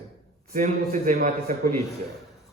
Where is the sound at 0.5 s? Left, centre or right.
Right.